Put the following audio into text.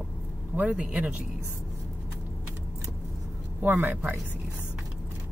What are the energies for my Pisces?